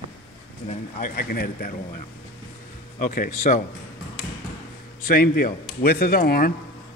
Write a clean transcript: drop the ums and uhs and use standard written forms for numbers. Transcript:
And then I can edit that all out. Okay, so same deal. Width of the arm.